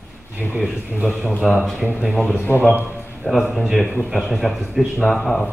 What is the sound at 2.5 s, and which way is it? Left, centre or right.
Speech, left.